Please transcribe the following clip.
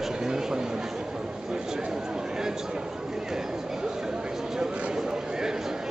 Should be fine.